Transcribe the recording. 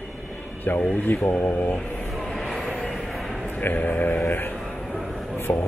有呢個防空。